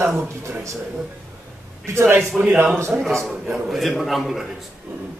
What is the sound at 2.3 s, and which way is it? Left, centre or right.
Speech, centre.